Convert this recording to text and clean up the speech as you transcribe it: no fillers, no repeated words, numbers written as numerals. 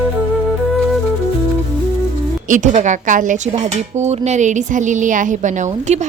इथे बघा, कारल्याची भाजी पूर्ण रेडी झालेली आहे बनवून की.